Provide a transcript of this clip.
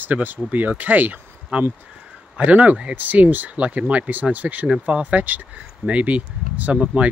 Of us will be okay. I don't know, it seems like it might be science fiction and far-fetched. Maybe some of my